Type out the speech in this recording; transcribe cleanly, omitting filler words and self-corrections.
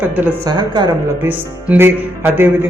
పెద్దల సహకారం లభిస్తుంది. అదేవిధంగా.